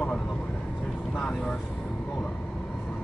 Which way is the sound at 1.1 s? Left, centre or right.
Centre.